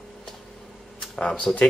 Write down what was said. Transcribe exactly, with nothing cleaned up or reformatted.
Um, so take